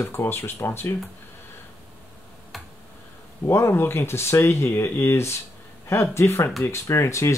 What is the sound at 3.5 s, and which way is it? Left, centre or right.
Speech, left.